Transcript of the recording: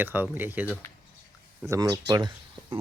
ખાવા મળ્યા છે. જો જમરૂક પણ.